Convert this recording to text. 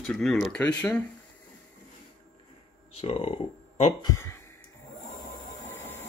To the new location. So up.